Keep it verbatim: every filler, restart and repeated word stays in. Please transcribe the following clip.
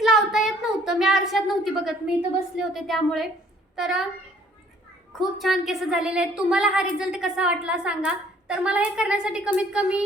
लावता येत नव्हतं, मी आरशात नव्हती बघत, मी इथं बसले होते त्यामुळे. तर खूप छान केस झालेले आहेत. तुम्हाला हा रिझल्ट कसा वाटला सांगा. तर मला हे करण्यासाठी कमीत कमी.